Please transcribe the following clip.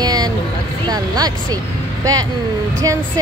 In Biloxi, batting 10.